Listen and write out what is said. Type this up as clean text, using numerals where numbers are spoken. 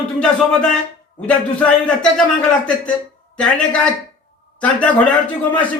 तुमच्या सोबत आहे, उद्या दुसरा येऊ द्या, त्याच्या मागे लागतात ते. त्याने काय चालत्या घोड्यावरची गोमाशी.